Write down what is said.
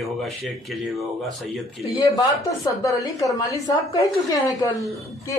होगा, शेख के लिए भी होगा, सैयद के लिए। ये बात तो सफदर अली करमाली साहब कह चुके हैं कल कि।